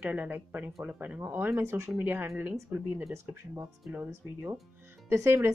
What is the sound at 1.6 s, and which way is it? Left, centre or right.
Speech, right.